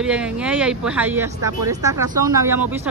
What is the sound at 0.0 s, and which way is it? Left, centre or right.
Speech, centre.